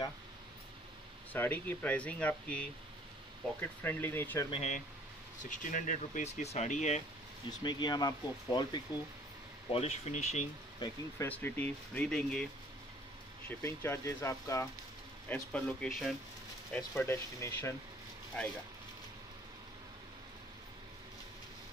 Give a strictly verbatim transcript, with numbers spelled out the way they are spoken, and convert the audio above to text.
साड़ी की प्राइसिंग आपकी pocket friendly nature में है। Sixteen hundred rupees की साड़ी है, जिसमें कि हम आपको fall picot, polish finishing, packing facility free देंगे। शिपिंग चार्जेस आपका as per location, as per destination आएगा।